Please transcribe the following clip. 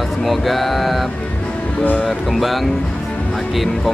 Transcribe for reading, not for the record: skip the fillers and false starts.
Semoga berkembang, makin.